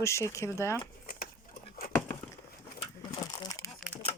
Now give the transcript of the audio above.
Bu şekilde.